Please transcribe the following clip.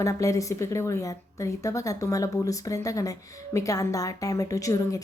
पण आपल्या रेसिपीकडे वळूयात. तर इथं बघा, तुम्हाला बोलूसपर्यंत का नाही मी कांदा टॅमॅटो चिरून घेतला.